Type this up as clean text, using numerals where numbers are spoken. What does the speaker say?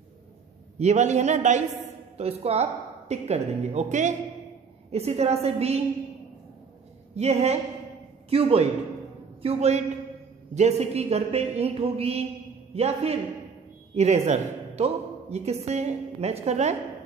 ये वाली है ना डाइस, तो इसको आप टिक कर देंगे। ओके, इसी तरह से बी, ये है क्यूबॉइड। क्यूबॉइड जैसे कि घर पे ईंट होगी या फिर इरेजर, तो ये किससे मैच कर रहा है?